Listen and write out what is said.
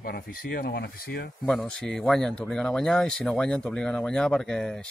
Beneficia, no beneficia? Bueno, si guanyen t'obliguen a guanyar i si no guanyen t'obliguen a guanyar perquè